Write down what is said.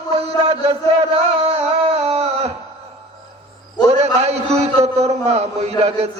মইরা গেছে রে। ওরে ভাই, তুই তো তোর মা মইরা গেছে।